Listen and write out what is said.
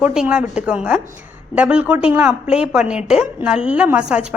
கோட்டிங்லாம் விட்டுக்கோங்க. Double கோட்டிங்லாம் apply பண்ணிவிட்டு நல்லா மசாஜ்.